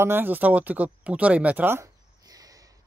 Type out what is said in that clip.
Zostało tylko 1,5 metra.